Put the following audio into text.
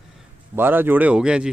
12 जोड़े हो गए हैं जी।